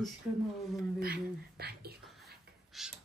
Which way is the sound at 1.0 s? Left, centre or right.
Right.